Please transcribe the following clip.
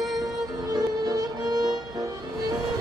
(no speech)